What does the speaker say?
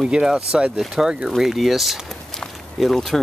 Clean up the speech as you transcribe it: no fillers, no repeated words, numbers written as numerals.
We get outside the target radius, it'll turn.